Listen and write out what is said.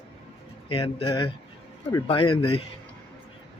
And probably buying the